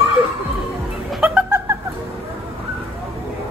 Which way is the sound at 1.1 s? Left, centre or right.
Centre.